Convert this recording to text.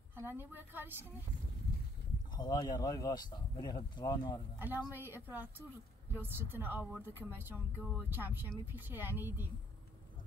حالا نیبوی کارش کنی؟ خدا یه رای واستا ولی خد راه ناره. الان می اپراتور لوس شتن آورده که مچم گو کمشمی پیچه یعنی دیم.